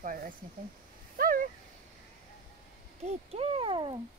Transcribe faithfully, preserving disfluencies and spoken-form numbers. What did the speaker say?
By sniffing. Sorry. Good girl.